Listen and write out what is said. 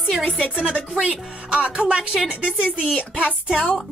Series 6, another great collection. This is the Pastel.